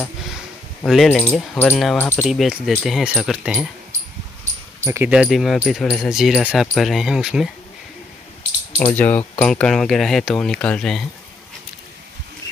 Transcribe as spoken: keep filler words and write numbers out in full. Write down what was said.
ले लेंगे, वरना वहाँ पर ही बेच देते हैं, ऐसा करते हैं। बाकी दादी माँ भी थोड़ा सा जीरा साफ कर रहे हैं, उसमें और जो कंकड़ वगैरह है तो वो निकाल रहे हैं।